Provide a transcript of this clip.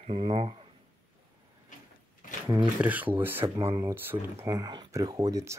Но не пришлось обмануть судьбу. Приходится.